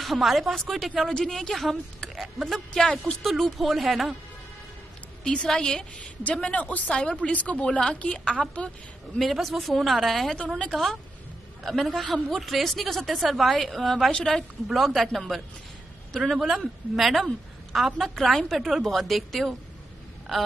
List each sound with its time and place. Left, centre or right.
0.0 s a woman's voice: centre
5.2 s a woman's voice: centre
9.2 s a woman's voice: centre
14.7 s a woman's voice: centre